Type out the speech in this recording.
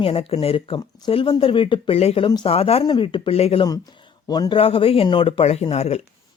எனக்கு நெருக்கம். செல்வந்தர் வீட்டு பிள்ளைகளும் சாதாரண வீட்டு பிள்ளைகளும் ஒன்றாகவே என்னோடு பழகினார்கள்.